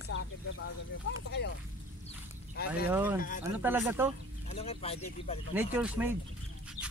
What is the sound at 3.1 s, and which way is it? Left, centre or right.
Speech, left.